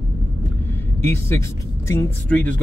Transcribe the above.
East 16th Street is